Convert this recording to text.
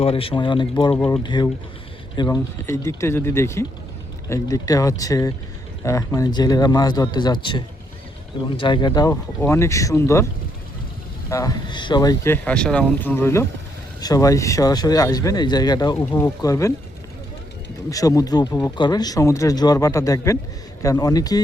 জোয়ারের সময় অনেক বড় বড় ঢেউ। এবং এই দিকটা যদি দেখি, এই দিকটা হচ্ছে মানে জেলেরা মাছ ধরতে যাচ্ছে এবং জায়গাটাও অনেক সুন্দর। সবাইকে আসার আমন্ত্রণ রইল, সবাই সরাসরি আসবেন, এই জায়গাটা উপভোগ করবেন, সমুদ্র উপভোগ করবেন, সমুদ্রের জোয়ার ভাটা দেখবেন। কারণ অনেকেই।